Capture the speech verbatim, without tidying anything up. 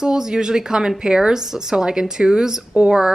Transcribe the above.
Usually come in pairs, so like in twos, or